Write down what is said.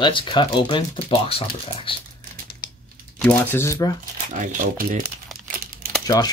Let's cut open the Boxtopper packs. Do you want scissors, bro? I opened it. Josh